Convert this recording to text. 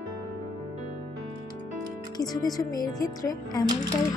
কিছু কিছু মেয়ের ক্ষেত্রে এমনটাই।